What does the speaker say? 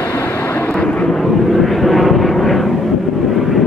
(no speech)